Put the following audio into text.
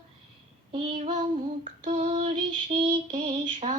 এবমুক্তো Rishikesh.